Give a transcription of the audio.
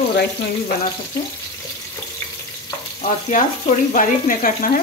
वो राइस में भी बना सकते हैं। और प्याज थोड़ी बारीक नहीं काटना है।